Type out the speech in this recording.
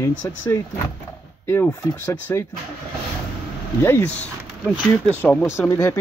Cliente satisfeito, eu fico satisfeito. E é isso. Prontinho, pessoal. Mostrando aí, de repente.